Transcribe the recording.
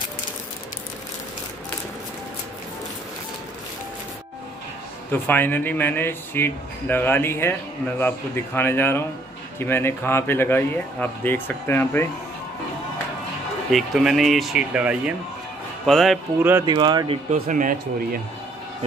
तो फाइनली मैंने शीट लगा ली है। मैं आपको दिखाने जा रहा हूँ कि मैंने कहाँ पे लगाई है। आप देख सकते हैं यहाँ पे एक तो मैंने ये शीट लगाई है, पता है पूरा दीवार डिट्टो से मैच हो रही है।